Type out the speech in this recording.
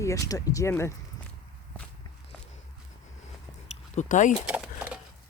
Jeszcze idziemy tutaj.